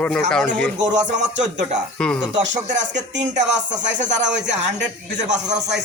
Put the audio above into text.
কারণ কি? মোট গরু আছে আমার 14টা। তো দর্শকদের আজকে তিনটা বাচ্চা চাইছে, যারা ওই যে 100 পিসের বাচ্চা যারা চাইছে।